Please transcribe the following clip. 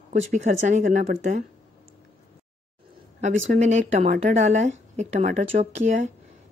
कुछ भी खर्चा नहीं करना पड़ता है। अब इसमें मैंने एक टमाटर डाला है, एक टमाटर चॉप किया है।